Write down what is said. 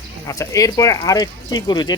আচ্ছা, এরপরে আরেকটি গরু।